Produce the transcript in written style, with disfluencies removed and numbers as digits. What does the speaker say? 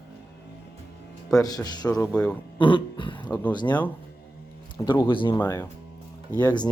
Перше, що робив, одну зняв, другу знімаю. Як зняв?